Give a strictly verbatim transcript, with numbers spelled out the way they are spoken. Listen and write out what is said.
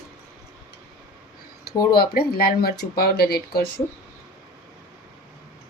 થોડું આપણે લાલ મરચું પાવડર એડ કરશું.